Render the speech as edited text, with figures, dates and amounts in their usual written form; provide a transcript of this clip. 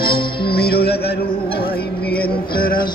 Miro la garúa y mientras.